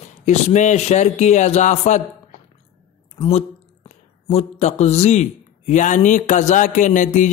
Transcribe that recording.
इसमें शर की अज़ाफ़त मुतक़ज़ी यानी क़ज़ा के नतीजे।